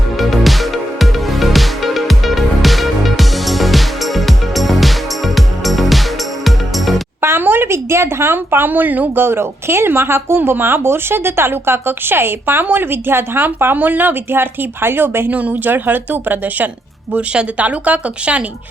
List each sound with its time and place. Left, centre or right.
0.2 s music: centre
7.2 s a sound: right
9.2 s speech: right
15.3 s a woman's voice: right
17.1 s a woman's voice: right